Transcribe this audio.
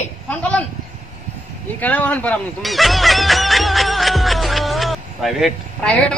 Phone করলেন। ই কেনে ওখান পারাম তুমি? প্রাইভেট। প্রাইভেট।